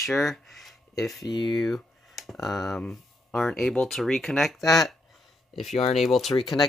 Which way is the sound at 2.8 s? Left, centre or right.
Left.